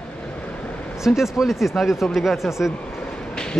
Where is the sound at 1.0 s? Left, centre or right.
Centre.